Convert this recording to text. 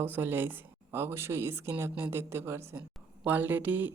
চলে আইছে। অবশ্যই স্ক্রিনে আপনি দেখতে পারছেন অলরেডি।